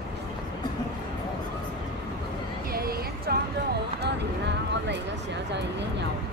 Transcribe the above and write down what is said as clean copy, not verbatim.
嘢已經裝咗好多年啦，我嚟嘅時候就已經有。